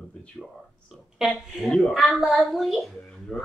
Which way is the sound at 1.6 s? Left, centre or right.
Centre.